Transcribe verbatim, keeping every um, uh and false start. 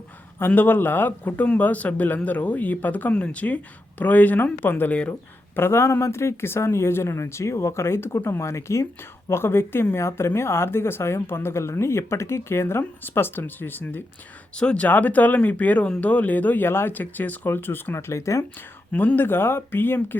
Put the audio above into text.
అందువల్ల కుటుంబ సభ్యులందరూ ఈ పథకం నుంచి ప్రయోజనం పొందలేరు. ప్రధానమంత్రి కిసాన్ యోజన నుంచి ఒక రైతు కుటుంబానికి ఒక వ్యక్తి మాత్రమే ఆర్థిక సాయం పొందగలరని ఇప్పటికీ కేంద్రం స్పష్టం చేసింది. సో జాబితాలో మీ పేరు ఉందో లేదో ఎలా చెక్ చేసుకోవాలో చూసుకున్నట్లయితే, ముందుగా పిఎం.